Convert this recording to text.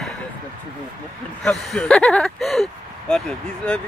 Der ist noch zu hoch, ne? Warte, wie